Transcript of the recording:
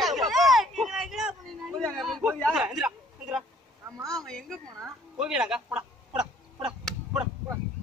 எந்திரா எந்திரா. ஆமா, அவன் எங்க போனா? போவியாடா, போடா போடா போடா போடா.